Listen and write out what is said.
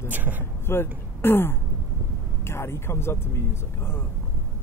But God, he comes up to me and he's like, oh.